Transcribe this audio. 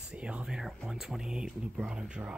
The elevator at 128 Lubrano Drive.